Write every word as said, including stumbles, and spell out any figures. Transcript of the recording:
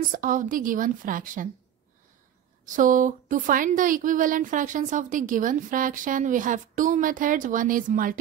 Of the given fraction. So to find the equivalent fractions of the given fraction, we have two methods. One is multiplication.